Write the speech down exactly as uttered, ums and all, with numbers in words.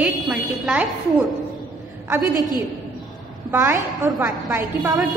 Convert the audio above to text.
Eight multiply four. अभी देखिए y और y, y की पावर।